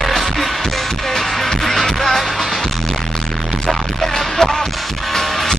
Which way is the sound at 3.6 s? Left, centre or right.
Centre.